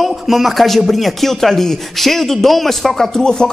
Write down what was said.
Uma cagebrinha aqui, outra ali. Cheio do dom, mas falcatrua,